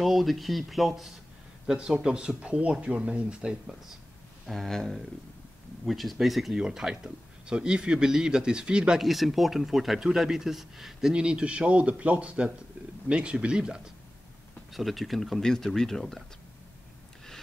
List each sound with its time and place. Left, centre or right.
0.0 s speech: centre
4.5 s speech: centre
9.0 s speech: centre
11.1 s a man's voice: centre
14.7 s speech: centre